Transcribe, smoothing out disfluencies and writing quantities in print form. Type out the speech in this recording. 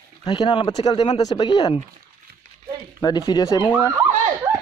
Ay, kenapa lambat sekali teman ta sebagian. Nah, di video semua.